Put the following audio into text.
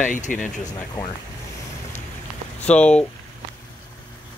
18 inches in that corner. So